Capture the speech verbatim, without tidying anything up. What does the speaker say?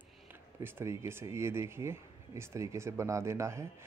तो इस तरीके से ये देखिए, इस तरीके से बना देना है।